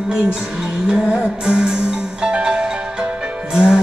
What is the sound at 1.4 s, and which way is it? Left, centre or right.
Music, centre.